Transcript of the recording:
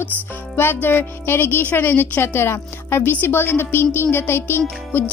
Weather, irrigation, and etc. are visible in the painting that I think would